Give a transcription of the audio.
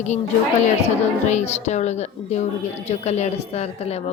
ಹಿಂಗೆ ಜೋಕಾಲಿ ಆಡ್ಸೋದು ಅಂದರೆ ಇಷ್ಟ ಅವಳಿಗೆ. ದೇವ್ರಿಗೆ ಜೋಕಾಲಿ ಆಡಿಸ್ತಾ ಇರ್ತಾಳೆ ಯಾವಾಗಲೂ.